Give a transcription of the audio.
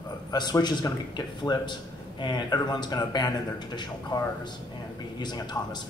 A switch is going to get flipped, and everyone's going to abandon their traditional cars and be using autonomous